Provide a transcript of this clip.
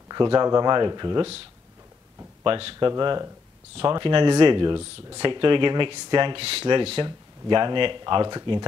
Kılcal damar yapıyoruz. Başka da sonra finalize ediyoruz. Sektöre girmek isteyen kişiler için yani artık internet